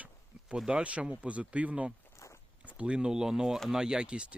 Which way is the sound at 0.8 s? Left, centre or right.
Right.